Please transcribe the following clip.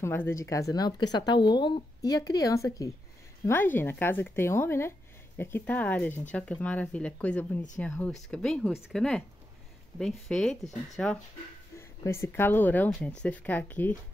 Fumaça dentro de casa não, porque só tá o homem e a criança aqui. Imagina, casa que tem homem, né? E aqui tá a área, gente, ó que maravilha, coisa bonitinha, rústica, bem rústica, né? Bem feito, gente, ó. Com esse calorão, gente, você ficar aqui.